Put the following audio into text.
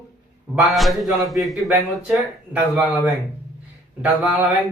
বাংলাদেশের জনপ্রিয় একটি ব্যাংক হচ্ছে Dutch Bangla bank. Dutch Bangla bank.